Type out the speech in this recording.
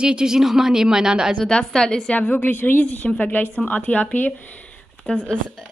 Seht ihr sie nochmal nebeneinander. Also das Teil ist ja wirklich riesig im Vergleich zum ATAP. Das ist.